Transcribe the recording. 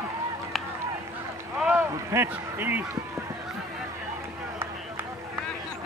Good pitch, 80.